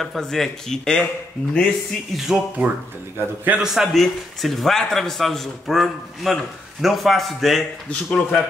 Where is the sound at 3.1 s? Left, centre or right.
Right.